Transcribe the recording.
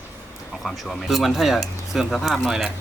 เอาความชัวร์ไหม คือมันถ้าจะเสื่อมสภาพหน่อยแหละ